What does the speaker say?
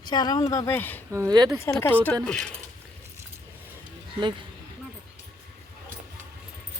చాలా ఉంది బాబాయ్. ఏది? చాలా కష్టం. తవ్వుతాను. లేకు.